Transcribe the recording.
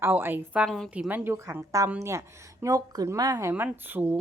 เอาไอ้ฝั่งที่มันอยู่ข้างต่ำเนี่ย ยกขึ้นมาให้มันสูง